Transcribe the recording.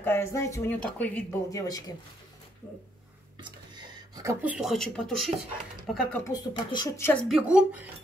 Такая, знаете, у нее такой вид был, девочки. Капусту хочу потушить. Пока капусту потушу. Сейчас бегу.